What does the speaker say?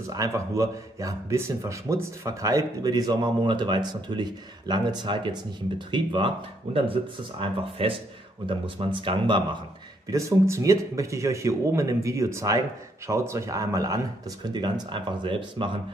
Es einfach nur ja, ein bisschen verschmutzt, verkalkt über die Sommermonate, weil es natürlich lange Zeit jetzt nicht in Betrieb war. Und dann sitzt es einfach fest und dann muss man es gangbar machen. Wie das funktioniert, möchte ich euch hier oben in dem Video zeigen. Schaut es euch einmal an. Das könnt ihr ganz einfach selbst machen.